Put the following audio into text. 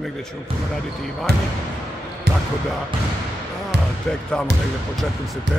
Gde ćemo puno raditi i vani, tako da tek tamo negde početkom septembra.